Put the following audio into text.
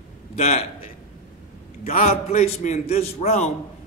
That God placed me in this realm.